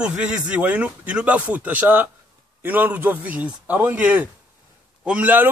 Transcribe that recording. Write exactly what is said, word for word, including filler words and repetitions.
Vihiziwa inu inu bafuta sha inu andu vihizi abonge omlalo.